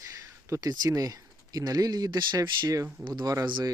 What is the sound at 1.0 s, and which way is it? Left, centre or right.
Speech, right.